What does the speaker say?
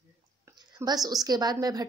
बस उसके बाद मैं।